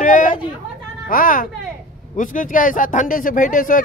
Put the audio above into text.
हाँ, उसको क्या ऐसा ठंडे से बैठे सो।